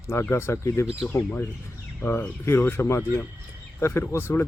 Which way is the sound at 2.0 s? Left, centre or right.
Left.